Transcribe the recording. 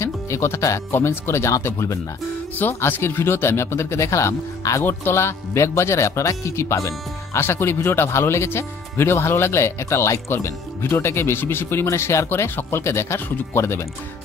এই কথাটা কমেন্টস করে জানাতে ভুলবেন না। সো আজকের ভিডিওতে আমি আপনাদেরকে দেখালাম আগরতলা ব্যাগ বাজারে আপনারা কি কি পাবেন। আশা করি ভিডিওটা ভালো লেগেছে। ভিডিও ভালো লাগলে একটা লাইক করবেন, ভিডিওটাকে বেশি বেশি পরিমাণে শেয়ার করে সকলকে দেখার সুযোগ করে দেবেন।